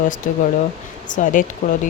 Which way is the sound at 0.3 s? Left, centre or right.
Left.